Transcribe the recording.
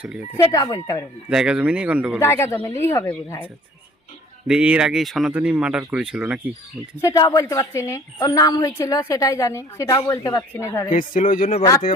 সেটা বলতে পারবো না। জায়গা জমি নিয়ে গন্ডগোল। জায়গা জমিলেই হবে বোধ হয়। আচ্ছা। দিয়ে এর আগে সনাতনী মার্ডার করেছিল নাকি বলছেন? সেটাও বলতে পারছি না। ওর নাম হয়েছিল সেটাই জানি, সেটাও বলতে পারছি না ধরে। কেস ছিল ওই জন্য বাড়ি থেকে।